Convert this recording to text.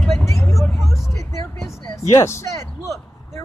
But you posted their business. Yes. And said, look, there.